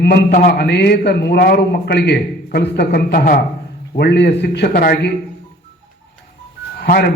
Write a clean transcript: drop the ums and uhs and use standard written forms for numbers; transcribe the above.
ನಿಮ್ಮಂತಹ ಅನೇಕ ನೂರಾರು ಮಕ್ಕಳಿಗೆ ಕಲಿಸ್ತಕ್ಕಂತಹ ಒಳ್ಳೆಯ ಶಿಕ್ಷಕರಾಗಿ. ಹಾಂ.